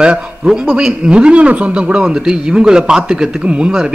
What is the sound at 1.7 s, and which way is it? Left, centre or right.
A man's voice, right.